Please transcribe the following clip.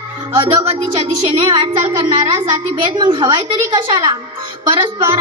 अधोगतीच्या दिशेने वाटचाल करणारा जातीभेद मग हवाय तरी कशाला? परस्पर.